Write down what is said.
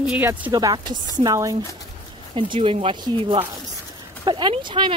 He gets to go back to smelling and doing what he loves. But anytime